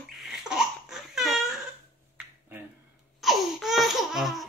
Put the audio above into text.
Ayan. Oh.